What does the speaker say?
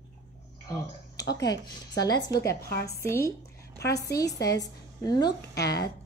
Okay, so let's look at part C. Part C says, look at